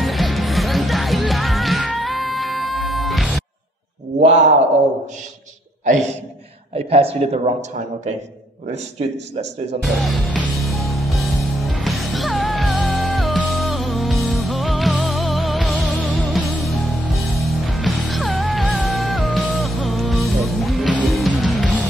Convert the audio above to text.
Wow. Oh, I passed it at the wrong time. Okay, let's do this. Let's do this. I'm sorry. Okay.